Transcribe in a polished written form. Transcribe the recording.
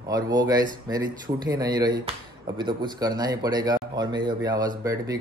और वो गाइस मेरी छूट ही नहीं रही, अभी तो कुछ करना ही पड़ेगा। और मेरी अभी आवाज़ बैठ भी।